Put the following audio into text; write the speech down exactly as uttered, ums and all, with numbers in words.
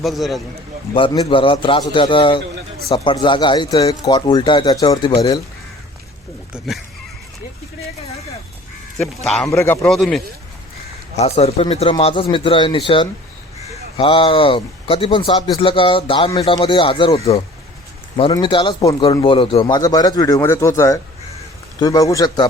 बघ जरा अजून. बरणीत भरायला त्रास होते. आता सपाट जागा आहे इथं, एक कॉट उलटा आहे, त्याच्यावरती भरेल. ते थांब रे, गपराव तुम्ही. हा सर्प मित्र माझाच मित्र आहे निशान. हा कधी पण साप दिसला का दहा मिनिटामध्ये हजर होतो, म्हणून मी त्यालाच फोन करून बोलवतो. माझ्या बऱ्याच व्हिडिओमध्ये तोच आहे, तुम्ही बघू शकता.